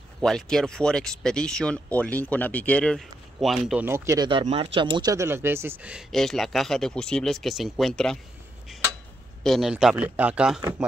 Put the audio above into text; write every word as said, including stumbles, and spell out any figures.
Cualquier Ford Expedition o Lincoln Navigator, cuando no quiere dar marcha, muchas de las veces es la caja de fusibles que se encuentra en el tablet acá. Bueno,